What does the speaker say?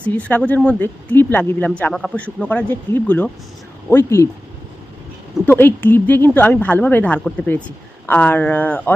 Series কাগজের মধ্যে clip লাগিয়ে দিলাম, জামা কাপড় শুকনো করার যে ক্লিপগুলো, ওই ক্লিপ। তো এই ক্লিপ দিয়ে কিন্তু আমি ভালোভাবে ধার করতে পেরেছি। আর।